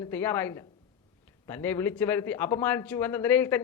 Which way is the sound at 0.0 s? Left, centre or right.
Centre.